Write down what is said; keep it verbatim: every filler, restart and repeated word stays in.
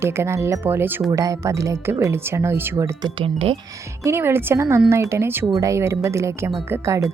ഒക്കെ നല്ല പോലെ ചൂടായപ്പോൾ അതിലേക്ക് വെളിച്ചെണ്ണ ഒഴിച്ച് കൊടുത്തിട്ടുണ്ട്. ഇനി വെളിച്ചെണ്ണ നന്നായിട്ട് തന്നെ ചൂടായി വരുമ്പോൾ ഇതിലേക്ക് നമുക്ക് കടുക്.